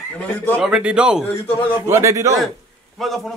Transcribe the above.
Ja, men gutta. You already know. Ja, gutta, hva er det for noe? You already know. Hey, hva er det for noe?